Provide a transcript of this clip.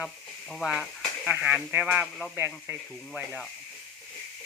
เพราะว่าอาหารแพรว่าเราแบ่งใส่ถุงไว้แล้ว